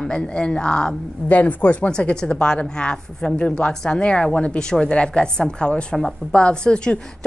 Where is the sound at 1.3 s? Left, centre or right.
Left.